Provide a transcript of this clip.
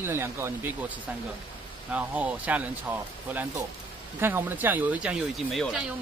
一人2个，你别给我吃3个。然后虾仁炒荷兰豆，你看看我们的酱油，酱油已经没有了。酱油。